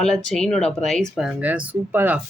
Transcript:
செயினோட price பாருங்கள், super.